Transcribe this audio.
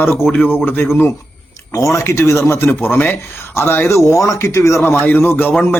കോടി രൂപ കൊടുത്തേക്കുന്നു ഓണക്കിറ്റ് വിതരണത്തിന് പുറമെ. അതായത് ഓണക്കിറ്റ് വിതരണമായിരുന്നു ഗവൺമെന്റ്.